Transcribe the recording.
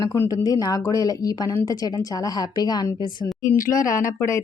అనుకుంటుంది. నాకు కూడా ఇలా ఈ పని అంతా చేయడం చాలా హ్యాపీగా అనిపిస్తుంది. ఇంట్లో రానప్పుడు.